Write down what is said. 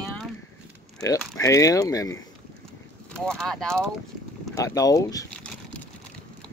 Yep, ham and more hot dogs. Hot dogs.